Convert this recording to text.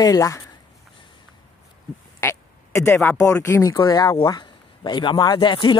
De vapor químico de agua, y vamos a decirlo.